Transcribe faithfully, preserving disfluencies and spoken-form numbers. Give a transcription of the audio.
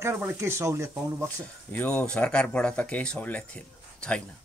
सरकारबाट केही सहुलियत पाउनु भएको छ? यो सरकारबाट त केही सहुलियत थिएन, छैन।